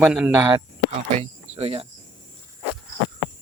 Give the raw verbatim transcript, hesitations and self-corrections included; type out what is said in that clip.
Ang lahat. Okay, so yan.